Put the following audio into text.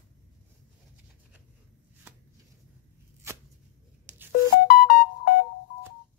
(no speech)